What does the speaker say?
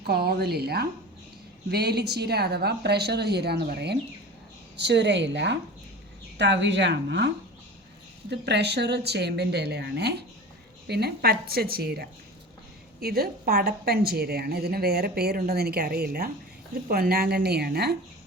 കോവലില, വേലിച്ചീര അഥവാ പ്രഷർ ചീര എന്ന് പറയും, ചുരയില, തവിഴാമ, ഇത് പ്രഷർ ചേമ്പിന്റെ ഇലയാണ്. പിന്നെ പച്ചച്ചീര, ഇത് പടപ്പൻ ചീരയാണ്. ഇതിന് വേറെ പേരുണ്ടോയെന്ന് എനിക്കറിയില്ല. ഇത് പൊന്നാങ്കണ്ണിയാണ്.